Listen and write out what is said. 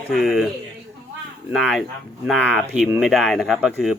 คือ หน้าพิมพ์ไม่ได้นะครับ ก็คือ